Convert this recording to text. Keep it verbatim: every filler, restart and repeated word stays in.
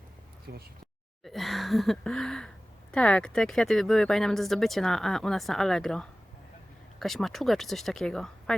Tak, te kwiaty były, pamiętam, do zdobycia na, u nas na Allegro. Jakaś maczuga czy coś takiego. Fajne.